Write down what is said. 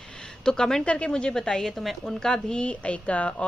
तो कमेंट करके मुझे बताइए, तो मैं उनका भी एक।